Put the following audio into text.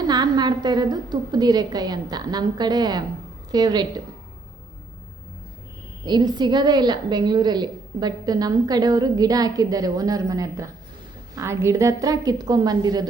ನಾನು ಮಾಡ್ತಾ ಇರೋದು ತುಪ್ಪದ ಹೀರೆಕಾಯಿ ಅಂತ, ನಮ್ಮ ಕಡೆ ಫೇವ್ರೇಟ್. ಇಲ್ಲಿ ಸಿಗೋದೇ ಇಲ್ಲ ಬೆಂಗಳೂರಲ್ಲಿ. ಬಟ್ ನಮ್ಮ ಕಡೆಯವರು ಗಿಡ ಹಾಕಿದ್ದಾರೆ ಓನರ್ ಮನೆ ಹತ್ರ. ಆ ಗಿಡದ ಹತ್ರ ಕಿತ್ಕೊಂಡ್ಬಂದಿರೋದು.